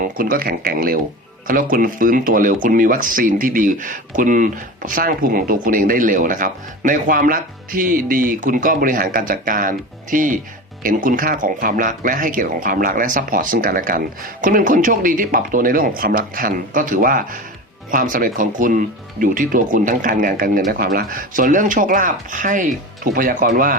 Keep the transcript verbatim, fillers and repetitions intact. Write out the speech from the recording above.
คุณก็แข็งแกร่งเร็วเขาเรียกว่าคุณฟื้นตัวเร็ว คุณมีวัคซีนที่ดี คุณสร้างภูมิของตัวคุณเองได้เร็วนะครับ ในความรักที่ดีคุณก็บริหารการจัดการที่เห็นคุณค่าของความรักและให้เกียรติของความรักและ support ซึ่งกันและกัน คุณเป็นคนโชคดีที่ปรับตัวในเรื่องของความรักทัน ก็ถือว่า ความสำเร็จของคุณอยู่ที่ตัวคุณทั้งการงานการเงินและความรัก ส่วนเรื่องโชคลาภให้ถูกพยากรณ์ว่า